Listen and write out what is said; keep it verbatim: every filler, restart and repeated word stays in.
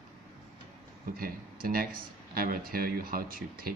Okay, the next I will tell you how to take.